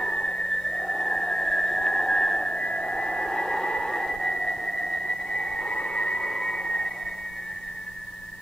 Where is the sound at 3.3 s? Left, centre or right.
Centre.